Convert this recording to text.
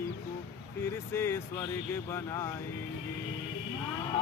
को फिर से स्वर्ग बनाएंगे।